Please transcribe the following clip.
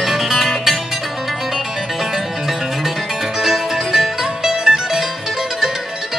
(no speech)